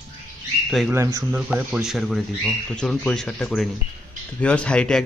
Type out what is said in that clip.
তো এগুলো আমি সুন্দর করে পরিষ্কার করে দিব। তো চলুন পরিষ্কারটা করে নিই। তো ভিউয়ার্স, হাঁড়িটা।